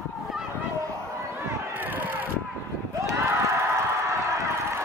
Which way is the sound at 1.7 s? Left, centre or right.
Right.